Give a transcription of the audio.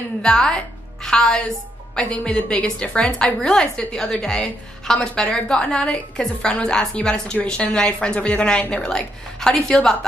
And that has, I think, made the biggest difference. I realized it the other day how much better I've gotten at it, because a friend was asking about a situation and I had friends over the other night and they were like, how do you feel about that?